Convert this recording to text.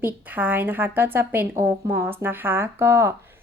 ปิดท้ายนะคะก็จะเป็น oakmoss นะคะก็